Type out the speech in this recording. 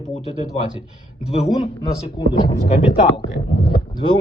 УТД-20. Двигун, на секундочку, з капіталки. Двигун.